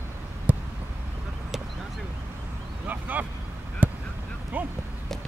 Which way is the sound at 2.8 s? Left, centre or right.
Right.